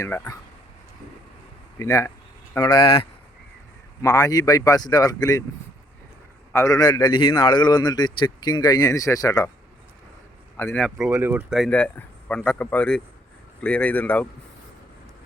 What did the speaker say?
പിന്നെ നമ്മുടെ മാഹി ബൈപ്പാസിന്റെ വർക്കിൽ അവരുടെ ഡൽഹിയിൽ നിന്ന് ആളുകൾ വന്നിട്ട് ചെക്കിങ് കഴിഞ്ഞതിന് ശേഷം കേട്ടോ അതിന് അപ്രൂവൽ കൊടുത്ത് അതിന്റെ ഫണ്ടൊക്കെ ഇപ്പോൾ അവർ ക്ലിയർ ചെയ്തിട്ടുണ്ടാവും.